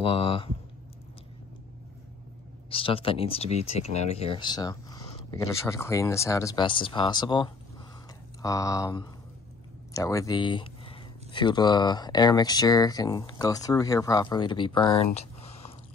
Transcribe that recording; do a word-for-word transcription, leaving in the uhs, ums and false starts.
Uh, stuff that needs to be taken out of here. So we gotta try to clean this out as best as possible. Um, that way the fuel to air mixture can go through here properly to be burned.